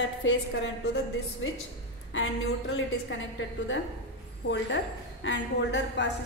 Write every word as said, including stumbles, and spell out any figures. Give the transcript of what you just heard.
That phase current to the this switch, and neutral it is connected to the holder, and holder passes.